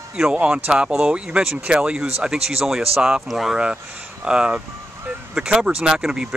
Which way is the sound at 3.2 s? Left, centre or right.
Centre.